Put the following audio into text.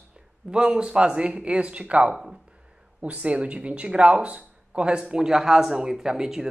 Vamos fazer este cálculo. O seno de 20 graus corresponde à razão entre a medida